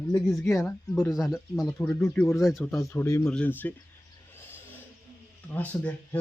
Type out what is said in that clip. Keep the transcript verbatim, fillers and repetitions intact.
लगेच घ्यायला बरं झालं. मला थोडं ड्युटीवर जायचं होतं आज, थोडं इमर्जन्सी. असू द्या.